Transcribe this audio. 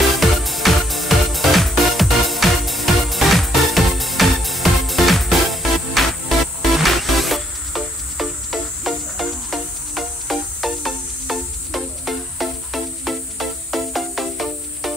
(no speech)